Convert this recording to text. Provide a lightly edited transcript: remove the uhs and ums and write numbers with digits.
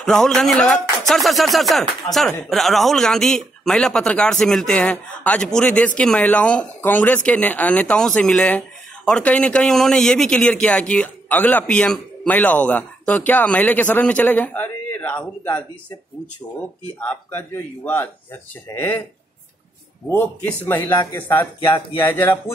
राहुल गांधी लगा sir sir sir sir sir sir Rahul Gandhi महिला पत्रकार से मिलते हैं, आज पूरे देश की महिलाओं कांग्रेस के नेताओं से मिले हैं और कहीं ना कहीं उन्होंने ये भी क्लियर किया है कि अगला पीएम महिला होगा, तो क्या महिला के शरण में चले गए? अरे राहुल गांधी से पूछो कि आपका जो युवा अध्यक्ष है वो किस महिला के साथ क्या किया है, जरा पूछ।